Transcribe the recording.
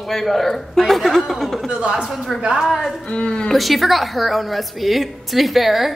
Way better. I know. The last ones were bad. But she forgot her own recipe, to be fair.